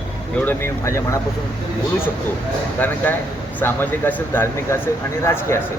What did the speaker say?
एवढं मी माझ्या मनापासून बोलू शकतो. कारण काय, सामाजिक असेल, धार्मिक असेल आणि राजकीय असेल.